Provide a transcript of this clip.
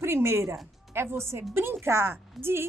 Primeira é você brincar de